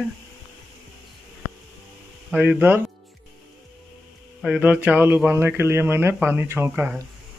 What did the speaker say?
और इधर चावल उबालने के लिए मैंने पानी छौंका है।